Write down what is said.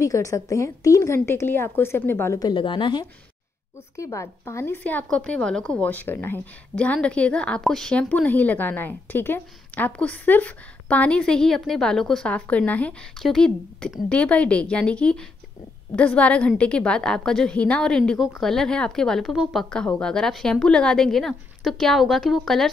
भी कर सकते हैं। 3 घंटे के लिए आपको इसे अपने बालों पर लगाना है। उसके बाद पानी से आपको अपने बालों को वॉश करना है। ध्यान रखिएगा, आपको शैम्पू नहीं लगाना है, ठीक है। आपको सिर्फ पानी से ही अपने बालों को साफ़ करना है, क्योंकि day by day यानी कि 10-12 घंटे के बाद आपका जो हिना और इंडिगो कलर है आपके बालों पर वो पक्का होगा। अगर आप शैम्पू लगा देंगे ना तो क्या होगा कि वो कलर